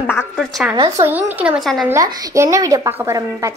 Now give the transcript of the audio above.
Back to channel. So இன்றைக்கி நம்ம சேனலில் என்ன வீடியோ பார்க்க போகிறோம்னு.